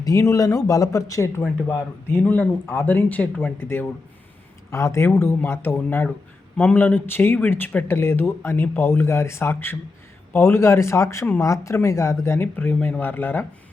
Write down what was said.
దీనులను బలపరిచేటువంటి వారు, దీనులను ఆదరించేటువంటి దేవుడు. ఆ దేవుడు మాతో ఉన్నాడు, మమ్మలను చేయి విడిచిపెట్టలేదు అని పౌలు గారి సాక్ష్యం. పౌలు గారి సాక్ష్యం మాత్రమే కాదు కానీ ప్రియమైన వారలారా,